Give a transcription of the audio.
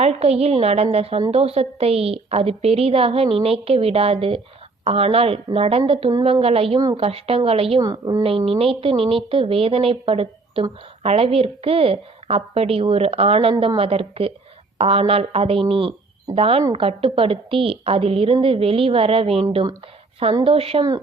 வாழ்க்கையில் நடந்த சந்தோஷத்தை அது பெரிதாக நினைக்க விடாது. ஆனால் நடந்த துன்பங்களையும் கஷ்டங்களையும் உன்னை நினைத்து நினைத்து வேதனைப்படுத்தும் அளவிற்கு அப்படி ஒரு ஆனந்தம் அதற்கு. ஆனால் அதை நீ தான் கட்டுப்படுத்தி அதில் இருந்து வெளிவர வேண்டும். சந்தோஷம்.